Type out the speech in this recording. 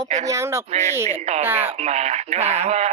เป็นหยังดอกพี่ ติดต่อกลับมาเดี๋ยวหาว่า